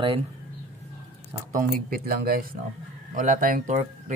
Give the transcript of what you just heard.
Rin. Saktong higpit lang guys, no. Wala tayong torque.